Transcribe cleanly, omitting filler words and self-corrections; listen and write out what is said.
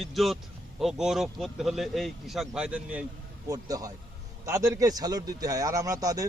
ইজ্জত ও গৌরব করতে হলে এই কৃষক ভাইদের নিয়েই করতে হয়, তাদেরকে স্যালুট দিতে হয়। আর আমরা তাদের।